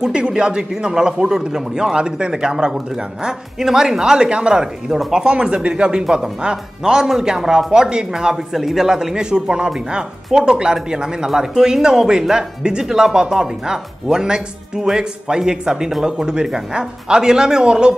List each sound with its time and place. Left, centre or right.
0.0 s speech: centre